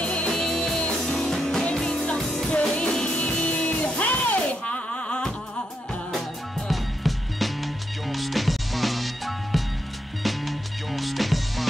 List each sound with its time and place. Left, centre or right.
0.0 s music: left
6.7 s music: centre